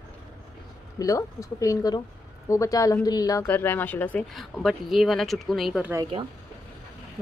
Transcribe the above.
Below उसको clean करो। वो बच्चा अल्हम्दुलिल्लाह कर रहा है माशाल्लाह से, बट ये वाला चुटकू नहीं कर रहा है क्या।